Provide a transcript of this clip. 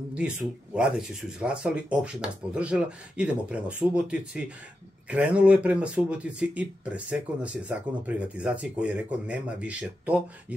Nisu, vladajući su izglasali, opština nas podržala, idemo prema Subotici, krenulo je prema Subotici i presekao nas je zakon o privatizaciji koji je rekao nema više to.